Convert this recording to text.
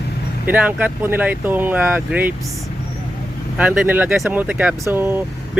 Inaangkat po nila itong grapes and then nilagay sa multicab. So